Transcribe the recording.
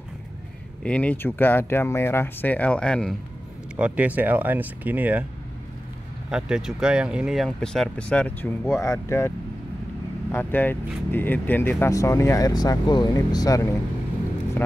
Ini juga ada merah CLN, kode CLN segini ya. Ada juga yang ini yang besar-besar jumbo, ada di identitas Sonia Ersakul, ini besar nih.